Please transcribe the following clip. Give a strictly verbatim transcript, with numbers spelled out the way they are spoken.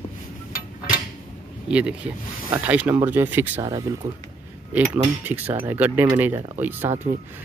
ये देखिए अट्ठाईस नंबर जो है फिक्स आ रहा है, बिल्कुल एक नंबर फिक्स आ रहा है, गड्ढे में नहीं जा रहा। और साथ में।